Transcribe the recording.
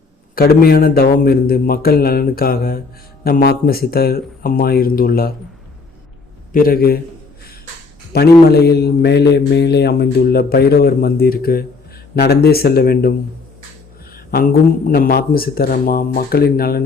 கடுமையான தவம் இருந்து மக்கள் நலனுக்காக நம் ஆத்ம சித்தர் அம்மா இருந்துள்ளார். பிறகு பனிமலையில் மேலே மேலே அமைந்துள்ள பைரவர் மந்திருக்கு நடந்தே செல்ல வேண்டும். அங்கும் நம் ஆத்ம சித்தர் அம்மா மக்களின் நலன்.